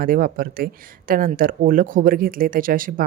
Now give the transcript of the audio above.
वापरते. त्यानंतर ओलं खोबरं घेतले, त्याचे असे.